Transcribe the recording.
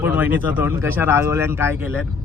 पण वहिनीचा तोंड कशा रागवल्या आणि काय केल्यात.